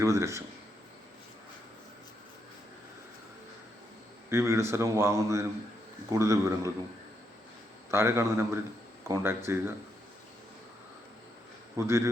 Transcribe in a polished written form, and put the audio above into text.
70 ലക്ഷം. ഈ വീട് സ്ഥലവും വാങ്ങുന്നതിനും കൂടുതൽ വിവരങ്ങൾക്കും താഴെ കാണുന്ന നമ്പറിൽ കോൺടാക്റ്റ് ചെയ്യുക. പുതിയൊരു.